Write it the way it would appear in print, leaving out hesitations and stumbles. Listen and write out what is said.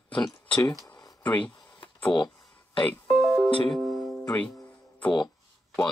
7, 2, 3, 4, 8, 2, 3, 4, 1.